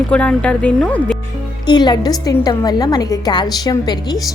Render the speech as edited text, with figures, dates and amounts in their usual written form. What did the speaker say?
కూడా అంటారు దీన్ని. ఈ లడ్డూస్ తినటం వల్ల మనకి కాల్షియం పెరిగి